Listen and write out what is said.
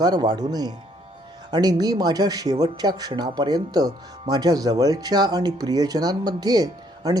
वाढू नये आणि मी माझ्या शेवटच्या क्षणापर्यंत माझ्या जवळच्या आणि प्रियजनांमध्ये आणि.